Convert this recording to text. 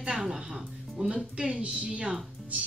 到了哈，我们更需要。